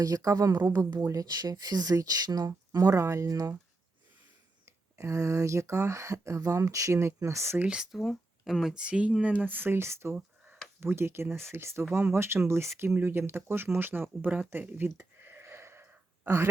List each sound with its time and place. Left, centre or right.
0.0 s speech: right
2.5 s speech: right
4.6 s speech: right
7.6 s speech: centre; by 10.2 s right
10.2 s a sound: right
10.8 s speech: right
14.8 s a sound: right